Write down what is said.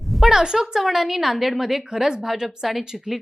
पण अशोक चव्हाणांनी नांदेडमध्ये खरंच भाजपचा आणि चिखली.